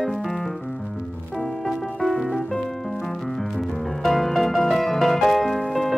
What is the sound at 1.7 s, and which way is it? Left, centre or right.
Music, centre.